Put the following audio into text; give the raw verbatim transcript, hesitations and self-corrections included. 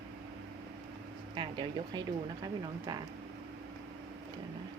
อ่าเดี๋ยวยกให้ดูนะคะพี่น้องจ๋า เดี๋ยวนะ